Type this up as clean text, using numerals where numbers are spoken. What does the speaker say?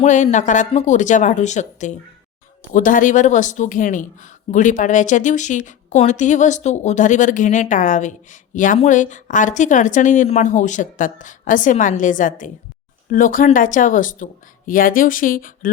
नकारात्मक ऊर्जा वाढू शकते. उधारीवर वस्तू घेणे. गुढीपाडव्याच्या दिवशी कोणतीही वस्तू उधारीवर घेणे टाळावे. यामुळे आर्थिक अडचणी निर्माण होऊ शकतात असे मानले जाते. लोखंडाच्या वस्तू. या दिवशी.